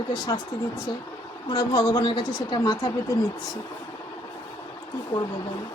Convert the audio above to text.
শাস্তি দিচ্ছে, আমরা ভগবানের কাছে সেটা মাথা পেতে নিচ্ছি। কী করবো বলো?